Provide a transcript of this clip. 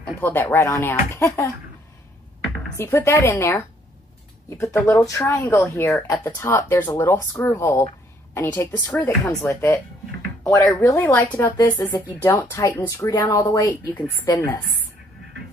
And pulled that right on out. So you put that in there. You put the little triangle here at the top. There's a little screw hole, and you take the screw that comes with it. And what I really liked about this is if you don't tighten the screw down all the way, you can spin this.